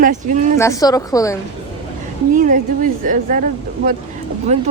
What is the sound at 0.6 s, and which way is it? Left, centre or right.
Speech, centre.